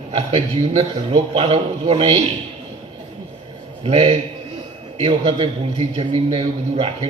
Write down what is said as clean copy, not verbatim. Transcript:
આ જીવને લોભ પાછો ઓછો નહીં. એટલે એ વખતે ભૂલથી જમીનને એવું બધું રાખેલું.